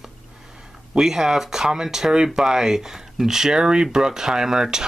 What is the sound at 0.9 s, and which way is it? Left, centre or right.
Speech, centre.